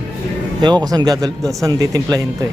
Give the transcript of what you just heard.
Ewan ko saan titimplahin to eh.